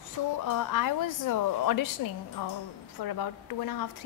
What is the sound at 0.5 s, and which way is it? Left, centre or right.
A woman's voice, left.